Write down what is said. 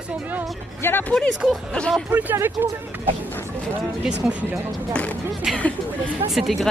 Il y a la police, cours. J'ai un poule qui allait courir. Qu'est-ce qu'on fout là? C'était gratuit.